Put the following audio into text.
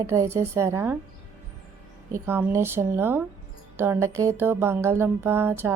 Try చేశారా? ఈ కాంబినేషన్లో దొండకాయతో బంగాళదుంప చాలా.